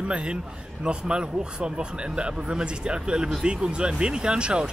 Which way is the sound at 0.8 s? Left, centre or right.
Right.